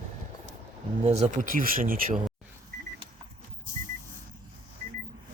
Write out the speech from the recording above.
Не запотівши нічого.